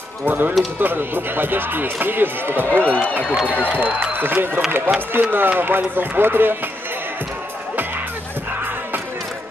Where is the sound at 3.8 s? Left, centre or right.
Right.